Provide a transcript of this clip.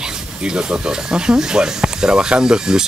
Y lo totora. Bueno, trabajando exclusivamente.